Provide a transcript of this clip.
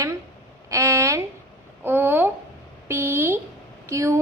M N O P Q.